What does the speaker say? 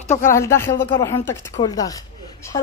توك راه لداخل، دوك نروحو نتكتكو لداخل.